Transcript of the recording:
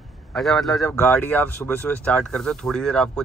अच्छा, मतलब जब गाड़ी आप सुबह सुबह स्टार्ट करते हो थोड़ी देर आपको।